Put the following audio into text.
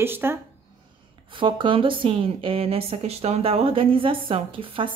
Focando assim, nessa questão da organização, que